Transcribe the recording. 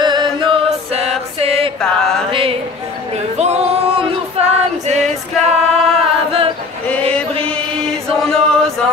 Nos sœurs séparées, levons-nous femmes esclaves et brisons nos.